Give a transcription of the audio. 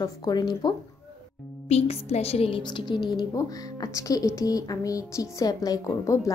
Of করে নিব। Pink স্প্ল্যাশের এই লিপস্টিকটি নিয়ে নিব। আজকে এটি আমি চিকসে অ্যাপ্লাই করব।